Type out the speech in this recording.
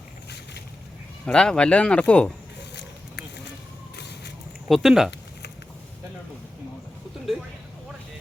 എടാ, വല്ലതും നടക്കുവോ? കൊത്തുണ്ടോ? കൊത്തുണ്ട്.